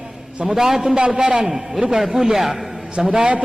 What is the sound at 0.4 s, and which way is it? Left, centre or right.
Speech, centre.